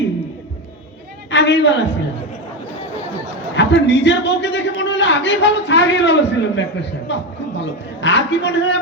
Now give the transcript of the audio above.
আগেই ভালো ছিলাম। আপনার নিজের বউকে দেখে মনে হলো আগেই ভালো ছিল। আগেই ভালো ছিলাম ডাক্তার সাহেব। বাহ, খুব ভালো। আর কি মনে হয়?